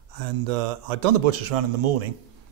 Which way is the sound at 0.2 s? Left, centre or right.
Right.